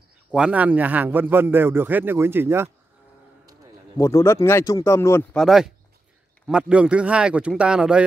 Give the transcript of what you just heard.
Quán ăn, nhà hàng vân vân đều được hết nhé quý anh chị nhé. Một lô đất ngay trung tâm luôn. Và đây, mặt đường thứ hai của chúng ta là đây.